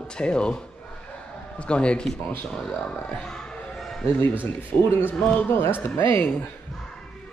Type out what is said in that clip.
Hotel. Let's go ahead and keep on showing y'all, man. They leave us any food in this mug though. That's the main.